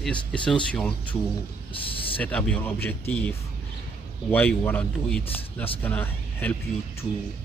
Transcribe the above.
It's essential to set up your objective, why you want to do it. That's gonna help you to